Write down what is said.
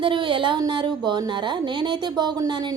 అందరూ ఎలా ఉన్నారు? బాగున్నారా? నేనైతే బాగున్నానండి.